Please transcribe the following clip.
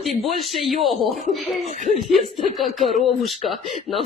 І більше його. Капець, така коровушка. Нам.